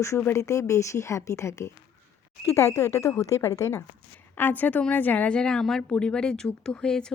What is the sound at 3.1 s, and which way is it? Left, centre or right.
Speech, left.